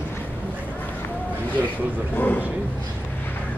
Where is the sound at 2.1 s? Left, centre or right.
Left.